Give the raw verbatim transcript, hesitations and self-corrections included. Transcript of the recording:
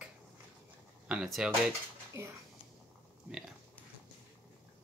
On the tailgate? Yeah. Yeah.